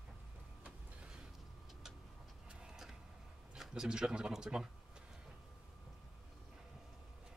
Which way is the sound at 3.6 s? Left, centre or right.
Centre.